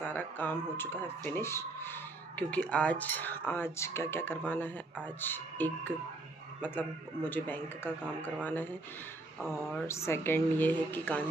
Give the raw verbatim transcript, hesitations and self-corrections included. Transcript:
सारा काम हो चुका है फिनिश, क्योंकि आज आज क्या क्या करवाना है, आज एक मतलब मुझे बैंक का काम करवाना है और सेकंड ये है कि कान्हा।